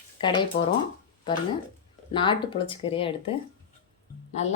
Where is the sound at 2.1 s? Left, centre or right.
Centre.